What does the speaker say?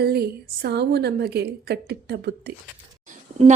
ಅಲ್ಲಿ ಸಾವು ನಮಗೆ ಕಟ್ಟಿಟ್ಟ ಬುತ್ತಿ.